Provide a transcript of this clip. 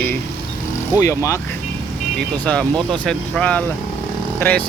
Kuya Mac dito sa Moto Central 13.